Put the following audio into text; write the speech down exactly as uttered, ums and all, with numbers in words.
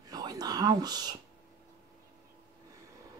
Not in the house.